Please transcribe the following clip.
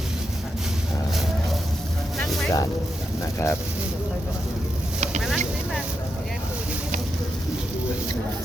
อีสานนะครับ มานั่งนี่มายายปูนี่.